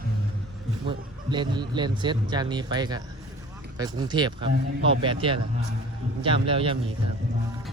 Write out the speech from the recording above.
เมื่อเล่นเสร็จจากนี้ไปก็ ไปกรุงเทพครับเว้าแปดเที่ยละ ย้ำแล้วย้ำอีกครับ